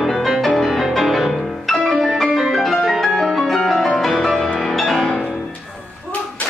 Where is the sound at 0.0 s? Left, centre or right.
Centre.